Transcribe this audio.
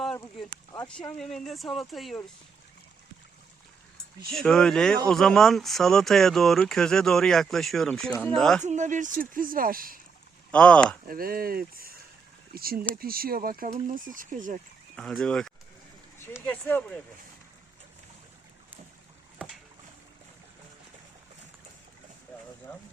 Var bugün. Akşam yemeğinde salata yiyoruz. Şöyle o zaman salataya doğru, köze doğru yaklaşıyorum şu Közün anda. altında bir sürpriz var. Aa, Evet. İçinde pişiyor, bakalım nasıl çıkacak. Hadi bak. Şey geçsene buraya bir.